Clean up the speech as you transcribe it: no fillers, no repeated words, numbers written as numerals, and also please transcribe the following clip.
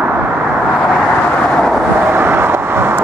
(no speech)